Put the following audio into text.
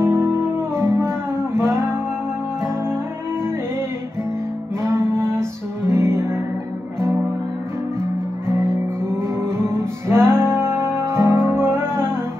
Mama, Mama Sulia, kurus lawan.